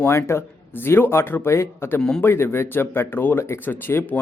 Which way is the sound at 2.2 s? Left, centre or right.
Left.